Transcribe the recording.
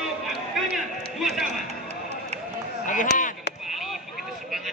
Angkanya 2 sama. Kembali begitu semangat.